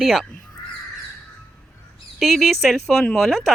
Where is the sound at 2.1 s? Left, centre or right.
Centre.